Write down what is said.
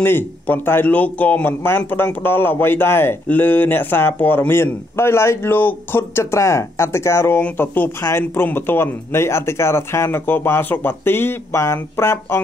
នេះ ប៉ុន្តែលោកក៏មិនបានប្តឹងផ្តល់អ្វីដែរលើអ្នកសារព័ត៌មាន។ ដោយឡែកលោកខុតចត្រា អធិការរងទទួលផែនព្រហ្មទណ្ឌនៃអធិការដ្ឋាននគរបាលស្រុកបាទី បានប្រាប់អង្គ